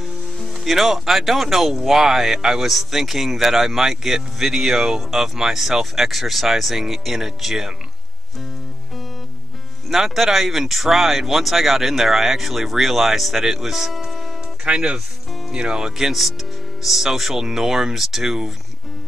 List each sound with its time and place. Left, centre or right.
0.4 s speech: centre
9.8 s speech: centre
14.6 s speech: right